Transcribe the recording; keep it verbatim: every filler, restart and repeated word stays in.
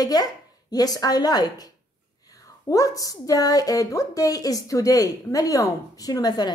Yes, I like. What's day, what day is today? ما اليوم؟ شنو مثلا؟